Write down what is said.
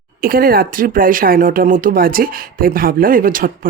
এখানে রাত্রি প্রায় 9:30 মতো বাজে, তাই ভাবলাম এবার ঝটপট।